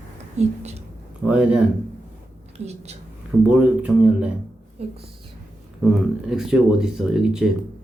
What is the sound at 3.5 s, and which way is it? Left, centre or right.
Speech, centre.